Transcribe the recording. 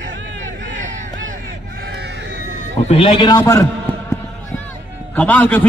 और पहले गिराव पर कमाल के।